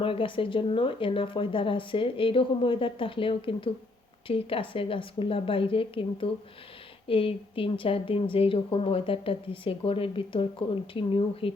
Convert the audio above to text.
আমার গাছের জন্য এনাফ ওয়েদার আছে। এইরকম ওয়েদার থাকলেও কিন্তু ঠিক আছে গাছগুলা বাইরে, কিন্তু এই 3-4 দিন যেই রকম ওয়েদারটা দিছে, ঘরের ভিতর কন্টিনিউ হিট।